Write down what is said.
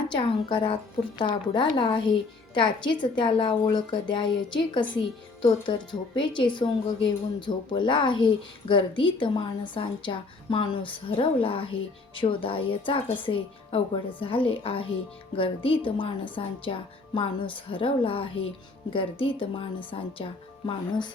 अहंकारात पुरता बुडाला आहे. त्याचीच त्याला ओळख द्यायची कशी? तो तर झोपेचे सोंग घेऊन झोपला आहे. गर्दीत माणसांच्या माणूस हरवला आहे. शोधायचा कसे अवघड झाले आहे. गर्दीत माणसांच्या माणूस हरवला आहे. गर्दीत माणसांच्या माणूस.